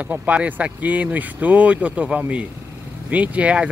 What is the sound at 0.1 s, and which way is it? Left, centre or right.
Speech, centre.